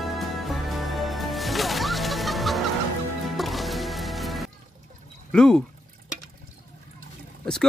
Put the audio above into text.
Blue. Let's go.